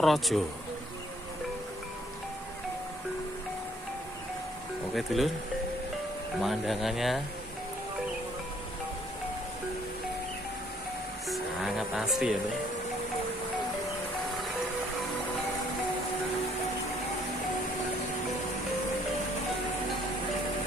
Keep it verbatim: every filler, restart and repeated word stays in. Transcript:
Projo. Oke dulur, pemandangannya sangat asri ya lur.